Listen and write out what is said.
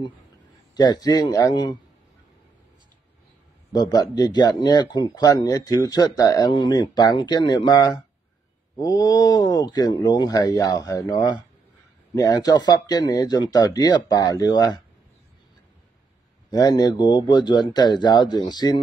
Jaax-zing aengx mbatc mbatc njiatc njiatc nyei, kungx-kuanh nyei tiux cuotv daaih aengx mingh bangx jienv ninh maa. O, gengh longx haic yaauc haic nor. Ninh aengx zorqv fapv jienv ninh nyei nzomz dauh ndiev baac liuz aqv. Ninh nqox mbuo nzuonx daaih nzaaux nzengc sin.